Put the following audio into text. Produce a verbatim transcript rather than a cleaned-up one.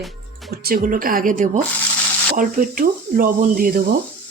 উচ্ছেগুলোকে আগে দেব, অল্প একটু লবণ দিয়ে দেবো।